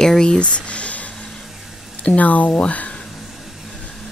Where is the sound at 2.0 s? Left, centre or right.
Left.